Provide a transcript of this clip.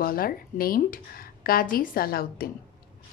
Footballer named Kazi Salauddin.